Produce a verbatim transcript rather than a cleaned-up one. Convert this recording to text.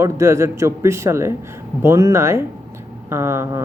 দু হাজার চব্বিশ সালে বন্যায়।